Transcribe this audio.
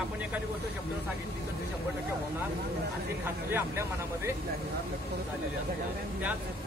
आपण एखादी गोष्ट शब्द सांगितली तर ती 100% होणार अशी खात्री आपल्या मनामध्ये झालेली असते आणि त्याच.